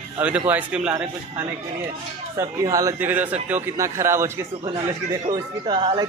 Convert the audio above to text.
अभी देखो आइसक्रीम ला रहे हैं कुछ खाने के लिए। सबकी हालत देख सकते हो कितना खराब हो चुकी है। सुपर नॉलेज की देखो इसकी तो हालत।